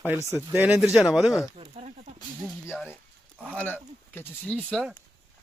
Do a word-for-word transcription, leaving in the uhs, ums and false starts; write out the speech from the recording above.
Hayırlısı. Değerlendireceksin ama değil mi? Dediğim gibi yani hala keçisi iyiyse.